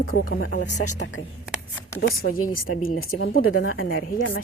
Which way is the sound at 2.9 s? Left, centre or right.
Left.